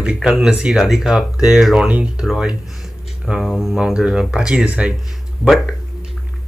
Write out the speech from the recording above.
Vikrant Messi, Radhika Apte, Ronit রয়, আমাদের Prachi Desai, but.